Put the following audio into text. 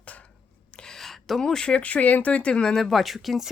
Тому що якщо я інтуїтивно не бачу кінця,